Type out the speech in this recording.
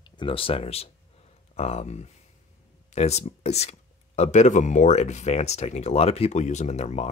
In those centers. It's a bit of a more advanced technique. A lot of people use them in their